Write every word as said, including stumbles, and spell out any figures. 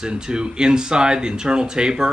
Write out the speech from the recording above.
Into inside the internal taper.